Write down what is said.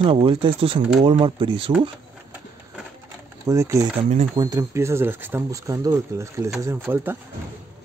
Una vuelta, esto es en Walmart Perisur. Puede que también encuentren piezas de las que están buscando, de las que les hacen falta.